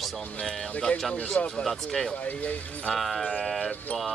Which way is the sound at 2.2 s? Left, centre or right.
Left.